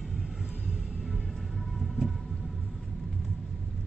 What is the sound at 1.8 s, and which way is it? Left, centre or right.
Vehicle, centre.